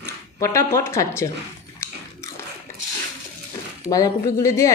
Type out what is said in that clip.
পটাপট খাচ্ছে। বাঁধাকপিগুলো দিয়ে।